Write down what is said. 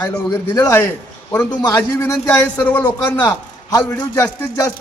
खायला वगैरे दिलेला आहे. परंतु माझी विनंती आहे सर्व लोकांना, हा व्हिडिओ जास्तीत जास्त.